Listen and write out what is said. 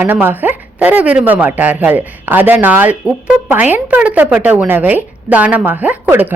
தானமாக தர விரும்ப மாட்டார்கள். அதனால் உப்பு பயன்படுத்தப்பட்ட உணவை தானமாக கொடுக்கலாம்.